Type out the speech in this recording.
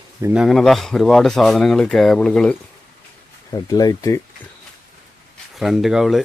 പിന്നെ അങ്ങനെ ദാ ഒരുപാട് സാധനങ്ങൾ, കേബിളുകൾ, ഹെഡ്ലൈറ്റ്, ഫ്രണ്ട് കവിള്.